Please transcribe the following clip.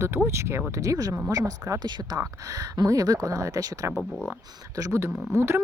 До точки, от тоді вже ми можемо сказати, що так, ми виконали те, що треба було. Тож будемо мудрими.